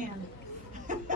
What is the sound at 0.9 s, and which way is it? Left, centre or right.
Music, right.